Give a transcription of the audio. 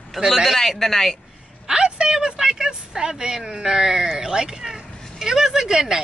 The night. I'd say it was like a 7 or like, it was a good night.